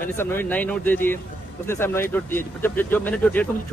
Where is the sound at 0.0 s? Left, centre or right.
Centre.